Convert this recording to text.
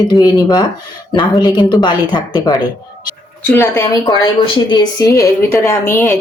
ধুয়ে নিবা, না হলে কিন্তু বালি থাকতে পারে। চুলাতে আমি কড়াই বসিয়ে দিয়েছি। এর ভিতরে আমি